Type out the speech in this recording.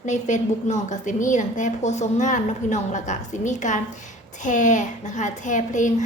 ใน Facebook น้องก็สิมีตั้งแต่โพสต์ส่งงานเนาะพี่น้องแล้วก็สิมีการแชร์นะคะ แชร์เพลง